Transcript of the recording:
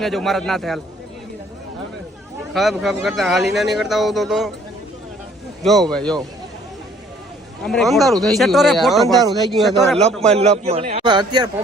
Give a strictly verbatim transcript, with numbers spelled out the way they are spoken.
જો મારા ના થાય હાલ. ખબ ખબ કરતા હાલી ના નહીં કરતા હો તો તો જો ભાઈ જો, અંધારું થઈ ગયું છે યાર, અંધારું થઈ ગયું છે લપમાં ને લપમાં. અત્યારે.